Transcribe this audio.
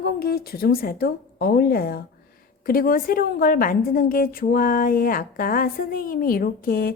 항공기 조종사도 어울려요. 그리고 새로운 걸 만드는 게 좋아해. 아까 선생님이 이렇게.